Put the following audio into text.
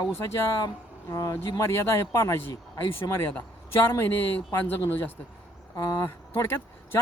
ऊसाच्या जी मर्यादा आहे पानाची, आयुष्य मर्यादा 4 महिने पान जगणं जास्त, थोडक्यात.